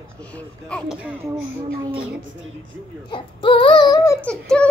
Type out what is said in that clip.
I can't do my hands.